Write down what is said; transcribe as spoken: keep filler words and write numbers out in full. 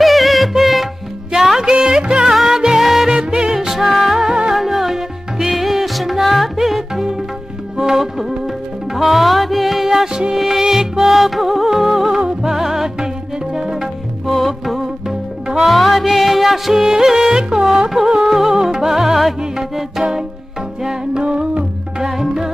তিথি, জাগে চাঁদের তিশালয় কৃষ্ণা তিথি। কভু ঘরে আসি কভু বাহির যাই, কভু ঘরে আসি কভু বাহির যাই, যেন যায় না।